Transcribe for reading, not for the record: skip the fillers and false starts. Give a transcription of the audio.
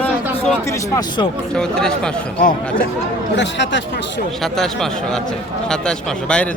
34,500। 34,500। আচ্ছা। ওটা 27,500। 27,500। আচ্ছা, 27,500। বাইরে।